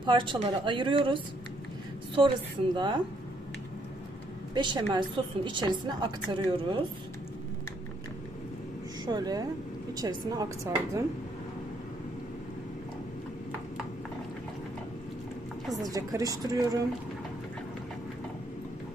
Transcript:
Parçalara ayırıyoruz. Sonrasında beşamel sosun içerisine aktarıyoruz. Şöyle içerisine aktardım. Hızlıca karıştırıyorum.